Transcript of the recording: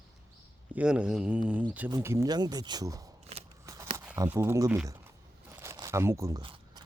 이거는 저번 김장배추 안 뽑은 겁니다. 안 묶은 거.